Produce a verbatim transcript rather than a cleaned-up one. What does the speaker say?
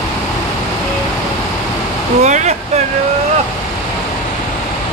Waduh, aduh.